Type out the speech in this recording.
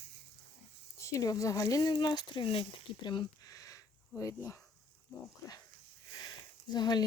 Сільва взагалі не в настрої, в неї такі прямо видно мокре. Взагалі.